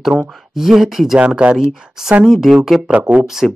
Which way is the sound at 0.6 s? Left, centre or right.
Centre.